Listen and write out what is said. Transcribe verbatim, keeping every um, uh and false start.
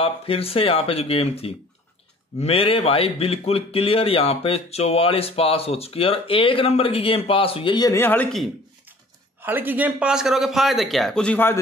फिर से यहाँ पे जो गेम थी मेरे भाई बिल्कुल क्लियर यहाँ पे चौवालीस पास हो चुकी है और एक नंबर की गेम पास हुई है। ये नहीं हल्की हल्की गेम पास करोगे फायदा क्या है, कुछ ही फायदा।